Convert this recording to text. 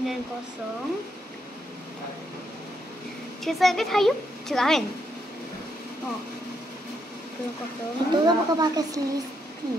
90. Cerah sangat ke cahaya? Cerah kan? Oh. 0. Kita orang bukan pakai Celestine.